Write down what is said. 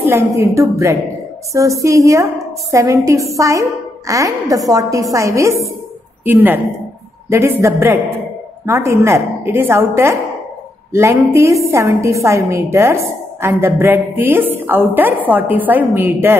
Length into breadth. So see here, 75 and the 45 is inner. That is the breadth, not inner. It is outer. Length is 75 meters and the breadth is outer 45 meters.